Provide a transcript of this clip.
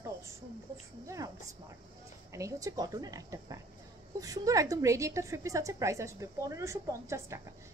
অসম্ভব সুন্দর আর smart. And এই হচ্ছে কটনের একটা প্যান্ট, খুব সুন্দর, একদম রেডি একটা থ্রি পিস আছে। প্রাইস আসবে 1550 টাকা।